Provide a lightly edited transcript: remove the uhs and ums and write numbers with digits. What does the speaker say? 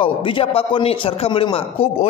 બીજા પાકોની સરખામણીમાં ખૂબ.